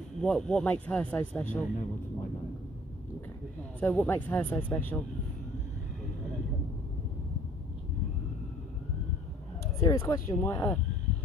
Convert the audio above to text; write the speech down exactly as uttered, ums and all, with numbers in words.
What, what makes her so special? No, no one to my life. Okay. So what makes her so special? Serious question, why her?